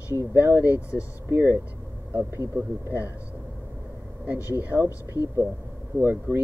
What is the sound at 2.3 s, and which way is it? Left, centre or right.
Speech, right.